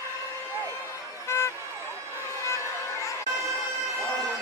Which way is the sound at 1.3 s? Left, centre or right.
Left.